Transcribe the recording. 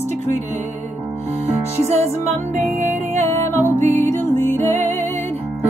Decreted. She says Monday 8 a.m. I will be deleted.